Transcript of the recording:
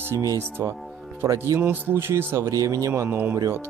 Семейства. В противном случае со временем оно умрет.